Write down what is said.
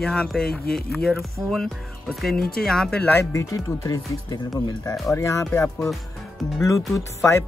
यहाँ पे ये ईयरफोन, उसके नीचे यहाँ पे लाइव BT236 देखने को मिलता है। और यहाँ पे आपको ब्लूटूथ 5.